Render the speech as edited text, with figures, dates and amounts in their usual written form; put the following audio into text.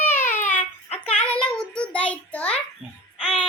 ಆ ಕಾಲೆಲ್ಲ ಉದ್ದುದ್ದ ಇತ್ತು.